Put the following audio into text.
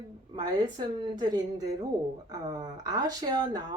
말씀드린 대로 아시아.